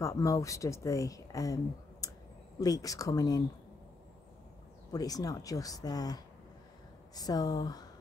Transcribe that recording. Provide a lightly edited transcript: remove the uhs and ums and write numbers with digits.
Got most of the leeks coming in, but it's not just there. So.